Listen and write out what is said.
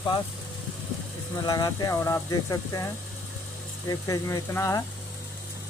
पास इसमें लगाते हैं और आप देख सकते हैं एक फेज में इतना है।